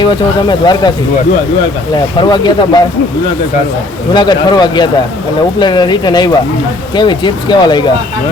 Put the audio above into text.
આવ્યા છો તમે દ્વારકાથી? એટલે ફરવા ગયા હતા બહાર? જુનાગઢ ફરવા ગયા હતા એટલે ઉપલેટા રિટર્ન આવ્યા. કેવી ચિપ્સ કેવા લાગ્યા?